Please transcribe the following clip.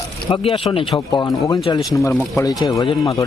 1156, 39 number મગફળી છે. વજનમાં થોડી.